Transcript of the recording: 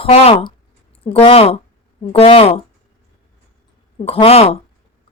খ, গ, গ, ঘ।